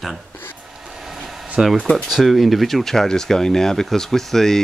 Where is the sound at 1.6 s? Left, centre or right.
Centre.